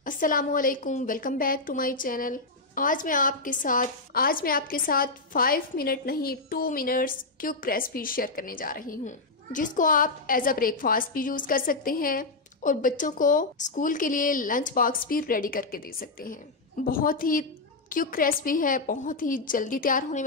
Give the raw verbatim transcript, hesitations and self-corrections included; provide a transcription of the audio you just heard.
अस्सलामुअलैकुम, welcome back to my channel. आज मैं आपके साथ आज मैं आपके साथ फाइव मिनट नहीं two minutes quick recipe share करने जा रही हूँ, जिसको आप as a breakfast भी यूज़ कर सकते हैं और बच्चों को स्कूल के लिए लंच बॉक्स भी रेडी करके दे सकते हैं। बहुत ही क्विक रेसिपी है, बहुत ही जल्दी तैयार होने।